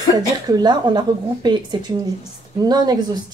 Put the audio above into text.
C'est-à-dire que là, on a regroupé, c'est une liste non exhaustive.